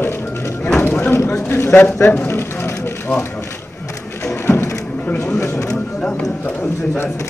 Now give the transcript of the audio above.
Sir sir.